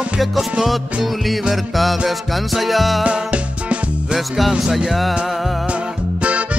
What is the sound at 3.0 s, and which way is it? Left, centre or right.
Music, right.